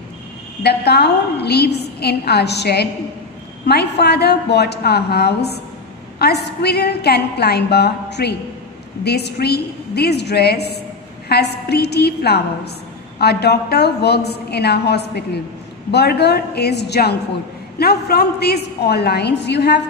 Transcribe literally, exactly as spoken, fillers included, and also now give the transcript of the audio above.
The cow lives in a shed. My father bought a house. A squirrel can climb a tree. This tree, this dress has pretty flowers. A doctor works in a hospital. Burger is junk food. Now from these all lines you have